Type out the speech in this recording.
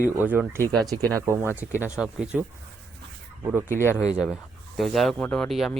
ওজন ঠিক আছে কিনা, কম আছে কিনা, সব কিছু পুরো ক্লিয়ার হয়ে যাবে। তো যাই হোক, মোটামুটি আমি।